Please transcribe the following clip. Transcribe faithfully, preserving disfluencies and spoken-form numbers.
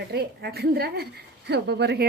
ಯಾಕಂದ್ರೆ ಒಬ್ಬೊಬ್ಬರು.